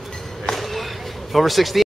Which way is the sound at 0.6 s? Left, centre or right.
Centre.